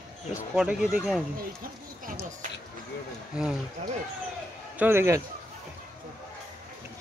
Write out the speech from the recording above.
স্পটে গিয়ে দেখে আসি। হ্যাঁ, চলো দেখে আসি।